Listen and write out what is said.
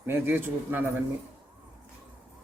నేను తీర్చుకుంటున్నాను అవన్నీ.